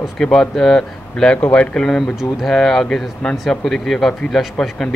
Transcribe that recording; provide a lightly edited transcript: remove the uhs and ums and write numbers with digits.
उसके बाद ब्लैक और वाइट कलर में मौजूद है। आगे से फ्रंट से आपको दिख रही है, काफ़ी लश पश।